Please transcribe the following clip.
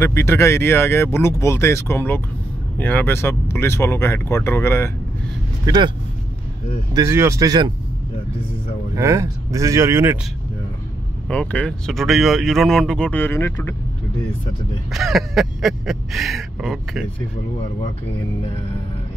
Peter का area आ गया है, बुलुक बोलते हैं इसको हम लोग। यहाँ पे सब पुलिस वालों का हेडक्वार्टर वगैरह है। Peter, this is your station? Yeah, this is our unit. This is your unit? Yeah. Okay, so today you don't want to go to your unit today? Today is Saturday. Okay. The people who are working in